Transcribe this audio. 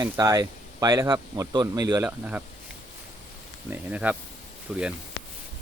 งตายไปแล้วครับ หมดต้นไม่เหลือแล้วนะครับ นี่เห็นไหมครับ ทุเรียน